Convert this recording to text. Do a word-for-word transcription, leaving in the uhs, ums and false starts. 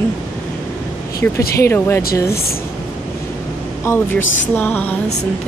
Your potato wedges, all of your slaws and